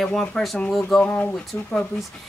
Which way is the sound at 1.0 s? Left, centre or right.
Left.